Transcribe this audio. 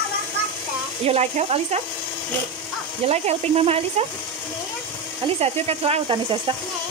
You like help, Alisa? You like helping Mama, Alisa? Alisa, tykkäätkö auttamisesta?